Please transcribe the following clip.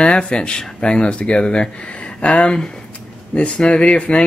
Half inch. Bang those together there. This is another video from the